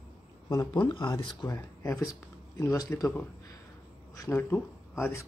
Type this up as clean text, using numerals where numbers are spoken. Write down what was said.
1 upon r square. F is inversely proportional to r square.